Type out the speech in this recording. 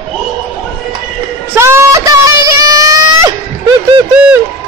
さあ、大変。